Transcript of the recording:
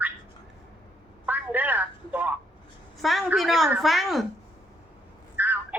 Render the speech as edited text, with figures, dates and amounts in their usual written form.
ฟังเด้อบอก ฟังพี่น้องฟัง อ้าวไอ